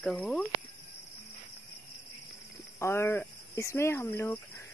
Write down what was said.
हो। और इसमें हम लोग।